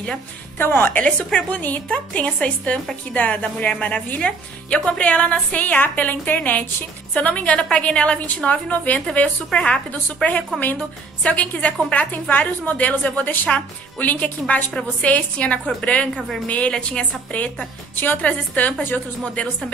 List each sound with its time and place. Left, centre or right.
0.6 s speech: left
1.0 s a woman's voice: centre